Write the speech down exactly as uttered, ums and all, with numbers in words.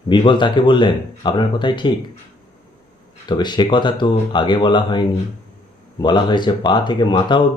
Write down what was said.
বীরবল তাকে বললেন, আপনার কথাই ঠিক, তবে সে কথা তো আগে বলা হয়নি। বলা হয়েছে পা থেকে মাথা।